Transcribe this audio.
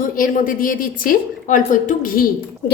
এর মধ্যে দিয়ে দিচ্ছি অল্প একটু ঘি।